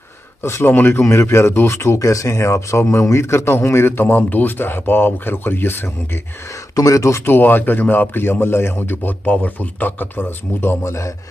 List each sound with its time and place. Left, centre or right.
0.4 s speech: left
1.8 s speech: left
6.7 s speech: left
7.2 s a man's voice: left